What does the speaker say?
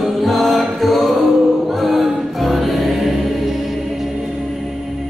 Not go unpunished.